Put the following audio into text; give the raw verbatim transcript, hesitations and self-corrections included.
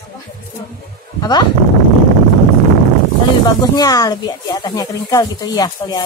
Apa? Lebih bagusnya lebih di atasnya crinkle gitu ya kelihatan.